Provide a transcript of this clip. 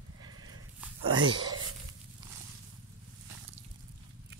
Ay.